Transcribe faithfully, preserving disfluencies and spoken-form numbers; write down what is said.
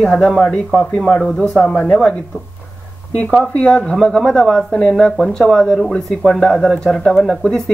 ಹದ ಮಾಡಿ ಕಾಫಿ ಮಾಡುವುದು ಸಾಮಾನ್ಯವಾಗಿತ್ತು. ಈ ಕಾಫಿಯ ಘಮಘಮದ ವಾಸನೆಯನ್ನು ಕೊಂಚವಾದರೂ ಉಳಿಸಿಕೊಂಡ ಅದರ ಚರಟವನ್ನು ಕುದಿಸಿ.